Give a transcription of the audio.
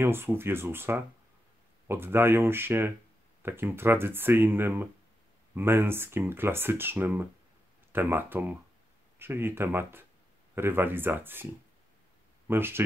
Słów Jezusa, oddają się takim tradycyjnym, męskim, klasycznym tematom, czyli temat rywalizacji. Mężczyźni.